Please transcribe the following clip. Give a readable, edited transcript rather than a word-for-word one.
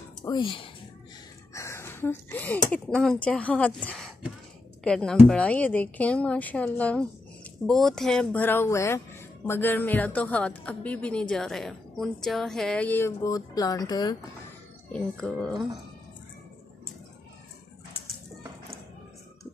ओए इतना ऊंचा हाथ करना पड़ा। ये देखें माशाल्लाह बहुत है, भरा हुआ है, मगर मेरा तो हाथ अभी भी नहीं जा रहा है। ऊंचा है ये बहुत प्लांट, इनको।